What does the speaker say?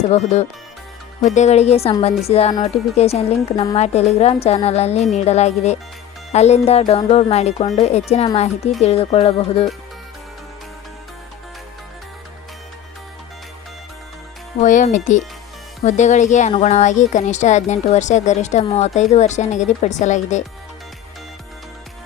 ಬಹುದು. ಹುದ್ದೆಗಳಿಗೆ ಸಂಬಂಧಿಸಿದ ನೋಟಿಫಿಕೇಶನ್ ಲಿಂಕ್ ನಮ್ಮ ಟೆಲಿಗ್ರಾಮ್ ಚಾನಲ್ನಲ್ಲಿ ನೀಡಲಾಗಿದೆ. ಅಲ್ಲಿಂದ ಡೌನ್ಲೋಡ್ ಮಾಡಿಕೊಂಡು ಹೆಚ್ಚಿನ ಮಾಹಿತಿ ತಿಳಿದುಕೊಳ್ಳಬಹುದು. ವಯೋಮಿತಿ: ಹುದ್ದೆಗಳಿಗೆ ಅನುಗುಣವಾಗಿ ಕನಿಷ್ಠ 18 ವರ್ಷ, ಗರಿಷ್ಠ 35 ವರ್ಷ ನಿಗದಿಪಡಿಸಲಾಗಿದೆ.